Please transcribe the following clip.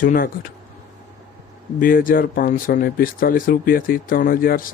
જુનાગઢ 2545 રૂપિયાથી 3000.